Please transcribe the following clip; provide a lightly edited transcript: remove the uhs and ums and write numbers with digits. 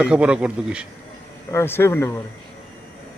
লেখাপড়া করতো কিসে? সেভেনে পড়ে।